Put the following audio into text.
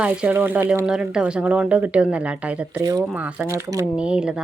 ആഴ്ചകൾ കൊണ്ടോ അല്ലെങ്കിൽ ഒന്നോ രണ്ടോ ദിവസങ്ങൾ കൊണ്ടോ കിട്ടിയൊന്നുമല്ല കേട്ടോ. ഇത് എത്രയോ മാസങ്ങൾക്ക് മുന്നേ ഉള്ളതാണ്.